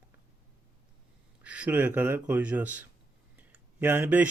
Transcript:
Şuraya kadar koyacağız. Yani 5.